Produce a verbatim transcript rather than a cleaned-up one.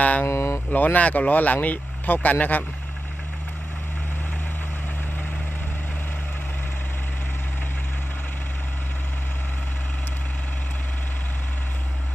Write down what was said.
างล้อหน้ากับล้อหลังนี่เท่ากันนะครับ